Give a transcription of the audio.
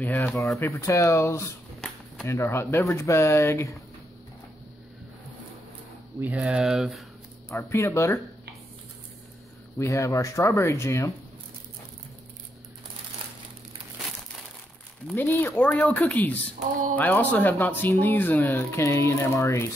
We have our paper towels and our hot beverage bag. We have our peanut butter. We have our strawberry jam. Mini Oreo cookies. I also have not seen these in a Canadian MRE.